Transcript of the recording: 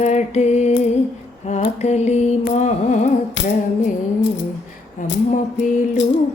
ఒకటే ఆకలి మాత్రమే అమ్మ పిలుపు.